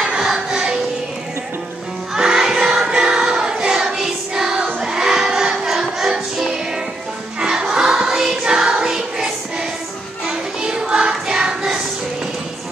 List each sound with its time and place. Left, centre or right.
0.0 s music: centre
2.1 s choir: centre
4.8 s music: centre
10.2 s child singing: centre